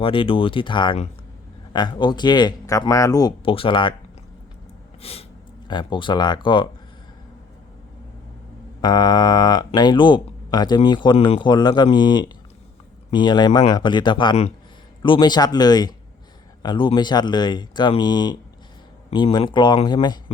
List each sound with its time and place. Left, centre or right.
0.0 s speech: left
5.0 s speech: left
8.8 s speech: centre